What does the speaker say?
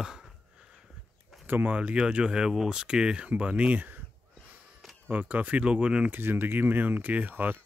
कमालिया जो है वो उसके बानी है और काफ़ी लोगों ने उनकी ज़िंदगी में उनके हाथ।